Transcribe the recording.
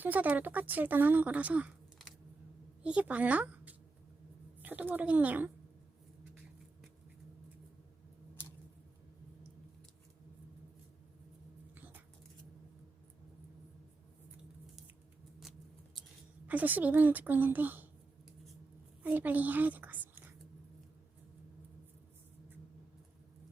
순서대로 똑같이 일단 하는 거라서 이게 맞나? 저도 모르겠네요. 아니다. 벌써 12분을 찍고 있는데 빨리빨리 해야 될 것 같습니다.